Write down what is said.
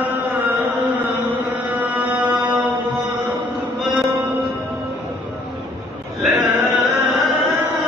أكبر. لا.